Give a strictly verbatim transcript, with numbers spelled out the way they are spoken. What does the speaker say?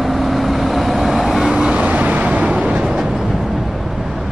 (no speech)